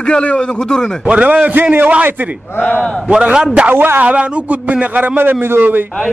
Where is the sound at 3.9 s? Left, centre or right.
Right.